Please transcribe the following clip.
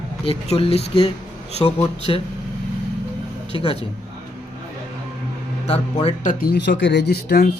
41K show করছে, ঠিক আছে। তারপরেরটা 300K resistance.